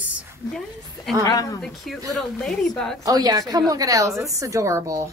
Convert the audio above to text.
Yes, and I have the cute little ladybugs. Oh yeah, come look at Elle's. It's adorable.